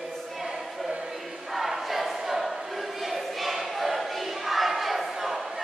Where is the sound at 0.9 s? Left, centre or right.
Right.